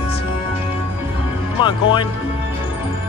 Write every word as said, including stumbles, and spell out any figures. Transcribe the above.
Come on, coin.